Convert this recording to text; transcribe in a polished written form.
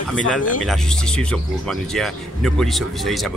Ah, me la, lazistis swiv so kour, kouma nou dir, no police officer is above